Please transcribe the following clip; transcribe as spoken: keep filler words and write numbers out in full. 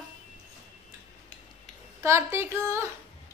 Kartik.